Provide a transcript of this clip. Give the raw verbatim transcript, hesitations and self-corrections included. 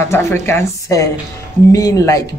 Africans uh, mean like.